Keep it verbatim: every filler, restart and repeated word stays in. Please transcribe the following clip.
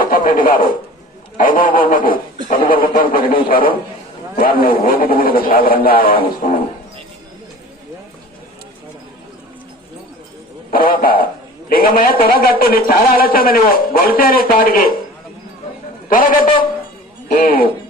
రెడ్డి గారు ఐదవ బహుమతి పదివేల రూపాయలు ప్రకటించారు. వారిని వేదిక మీదకు సాదరంగా ఆహ్వానిస్తున్నాం. తర్వాత లింగమయ్య, త్వరగట్టు, నీ చాలా ఆలస్యమే. నువ్వు గొలిసేని పాటికి త్వరగట్టు. ఈ.